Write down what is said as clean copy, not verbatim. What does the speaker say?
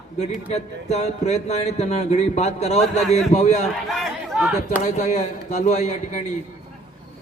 गडी टिपण्याचा प्रयत्न आहे आणि त्यांना गडी बाद करावाच लागेल. पाहूया, अद्याप चढाई चालू आहे या ठिकाणी.